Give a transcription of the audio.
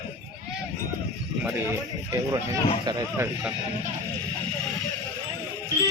మరి ఎవరు అనేది ఒకసారి అయితే అడిగి కనుక్కుందాం.